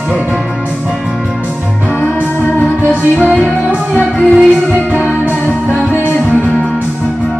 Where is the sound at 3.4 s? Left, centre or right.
Right.